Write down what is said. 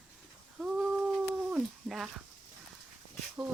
พูนดา